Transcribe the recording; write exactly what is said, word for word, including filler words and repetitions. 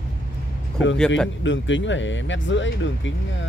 Đường kính, Khủng khiếp thật. Đường kính phải mét rưỡi, đường kính.